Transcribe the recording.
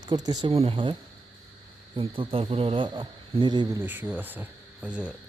করতেছে মনে হয়, কিন্তু তারপরে ওরা নিরিবিলি শুয়ে আছে। ওই যে।